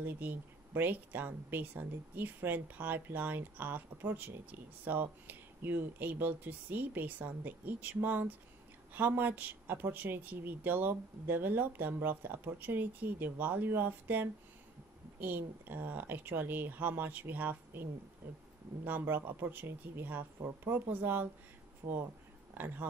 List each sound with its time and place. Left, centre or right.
0.0 s speech: right
21.8 s speech: right
22.5 s speech: right